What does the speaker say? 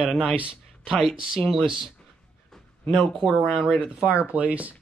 Got a nice, tight, seamless, no quarter round right at the fireplace.